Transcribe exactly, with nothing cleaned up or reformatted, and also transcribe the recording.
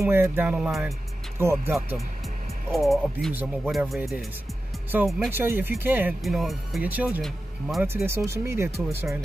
Somewhere down the line, go abduct them or abuse them or whatever it is. So make sure if you can, you know, for your children, monitor their social media to a certain